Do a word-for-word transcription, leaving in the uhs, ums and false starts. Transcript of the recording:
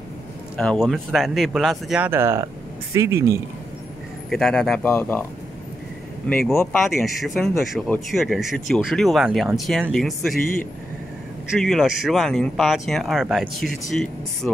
呃，我们是在内布拉斯加的悉尼给大家来报道。美国八点十分的时候确诊是九十六万两千零四十一，治愈了十万零八千二百七十七，死。